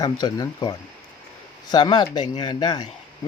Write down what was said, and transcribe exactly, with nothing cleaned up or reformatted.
ทำส่วนนั้นก่อน สามารถแบ่งงานได้